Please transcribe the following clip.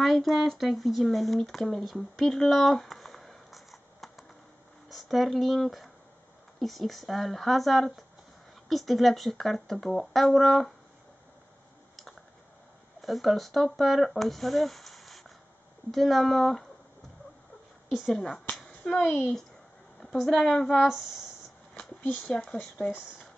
Fajne, to jak widzimy, limitkę mieliśmy Pirlo, Sterling, XXL Hazard i z tych lepszych kart to było Euro, Goalstopper, oj sorry, Dynamo i Srna. No i pozdrawiam Was. Piszcie, jak ktoś tutaj jest.